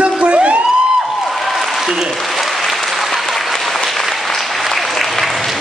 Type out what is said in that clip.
谢谢。